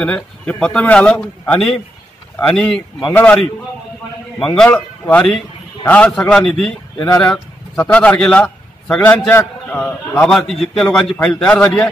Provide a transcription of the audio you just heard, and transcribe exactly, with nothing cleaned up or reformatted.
हे पत्र मिळालं आणि आणि मंगळवारी मंगळवारी ह्या सगळा निधी येणाऱ्या सतरा तारखेला सगळ्यांच्या लाभार्थी जितक्या लोकांची फाईल तयार झाली आहे.